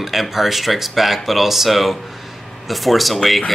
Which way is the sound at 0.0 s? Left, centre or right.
Centre.